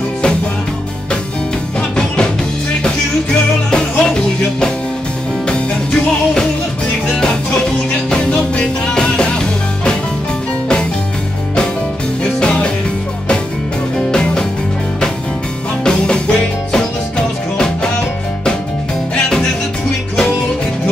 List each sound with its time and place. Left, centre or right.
1.8 s music: centre
3.7 s music: centre
8.1 s music: left
12.2 s music: left
13.9 s music: centre
15.8 s music: centre